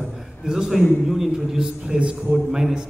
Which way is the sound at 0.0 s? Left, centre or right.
Centre.